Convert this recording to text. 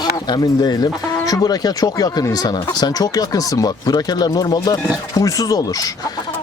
Emin değilim. Şu brakel çok yakın insana. Sen çok yakınsın bak. Brakeller normalde huysuz olur.